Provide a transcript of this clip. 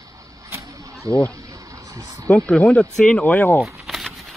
So, es ist dunkel, 110 Euro.